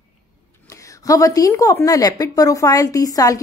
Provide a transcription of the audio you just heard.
ख़वातीन को अपना लिपिड प्रोफाइल 30 साल की।